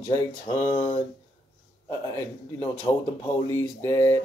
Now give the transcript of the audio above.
J Ton, and, you know, told the police that.